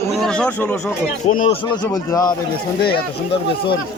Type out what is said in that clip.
1500 1600। 1500 1600 বলতে। আরে বেসন রে, এত সুন্দর বেসন।